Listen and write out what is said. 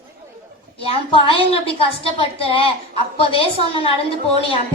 ஏன்பா எங்களை இப்படி கஷ்டப்படுத்துற? அப்பவே சொன்ன நடந்து போனு. என்.